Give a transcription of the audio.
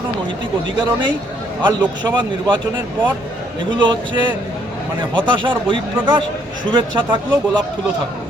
নৈতিক অধিকারও নেই। আর লোকসভা নির্বাচনের পর এগুলো হচ্ছে মানে হতাশার বহিঃপ্রকাশ। শুভেচ্ছা থাকলো, গোলাপ ফুলও থাকলো।